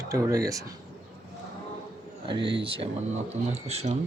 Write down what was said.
একটা উড়ে গেছে। আর এই যে আমার নতুন আকর্ষণ।